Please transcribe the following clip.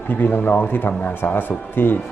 พี่ๆน้องๆที่ทำงานสาธารณสุขที่